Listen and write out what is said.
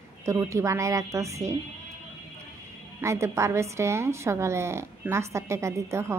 তো রুটি বানাই রাখতেছি, নাই তো পারভেজ রে সকালে নাস্তার টাকা দিতে হয়।